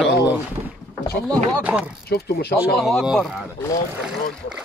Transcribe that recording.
شاء الله. الله أكبر. شفتوا ما شاء الله. الله أكبر. الله أكبر، الله أكبر.